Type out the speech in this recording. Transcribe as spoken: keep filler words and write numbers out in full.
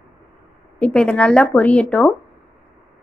இப்போ இது நல்லா பொரியட்டும்.